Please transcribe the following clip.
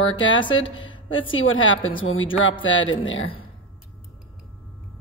Acid. Let's see what happens when we drop that in there.